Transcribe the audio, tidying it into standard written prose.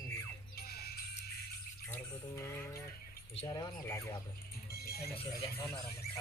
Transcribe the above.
મારું બધું હોશિયાર રહેવાના લાગે આપણે.